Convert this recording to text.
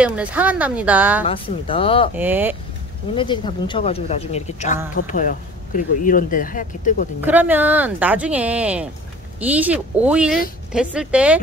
때문에 상한답니다. 맞습니다. 예. 얘네들이 다 뭉쳐가지고 나중에 이렇게 쫙 덮어요. 그리고 이런 데 하얗게 뜨거든요. 그러면 나중에 25일 됐을 때.